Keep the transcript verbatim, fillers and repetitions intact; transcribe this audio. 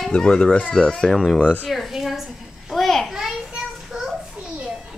The, where the rest of that family was. Here, hang on a second. Where? Mine's so poofy.